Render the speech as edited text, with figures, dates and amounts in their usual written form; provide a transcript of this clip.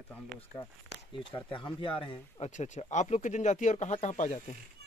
तो हम लोग उसका यूज करते हैं, हम भी आ रहे हैं। अच्छा, आप लोग के जनजाति और कहाँ कहाँ पाए जाते हैं?